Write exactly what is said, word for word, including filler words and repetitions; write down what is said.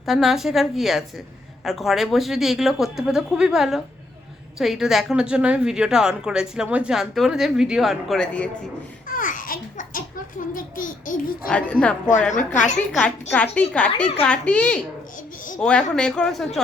তা না শেখার কি আছে? আর ঘরে বসে যদি এগুলো করতে পারে তো খুবই ভালো। তো এইটা দেখানোর জন্য আমি ভিডিওটা অন করেছিলাম, ও জানতো না যে ভিডিও অন করে দিয়েছি। আর না, পরে আমি কাটি কাটি কাটি কাটি কাটি। ও এখন এ করেছে।